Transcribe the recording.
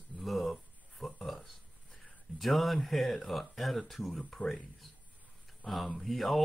love for us. John had an attitude of praise. He